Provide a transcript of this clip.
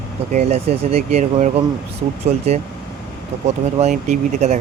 তো কৈলাসে এসে দেখি এরকম এরকম শ্যুট চলছে। তো প্রথমে তোমার টিভি থেকে।